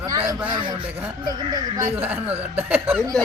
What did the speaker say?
கட்டாயம் பாருங்க உண்டேக்கா. இன்றைக்கு இன்றைக்கு பாருங்க கட்டாயம். எந்த?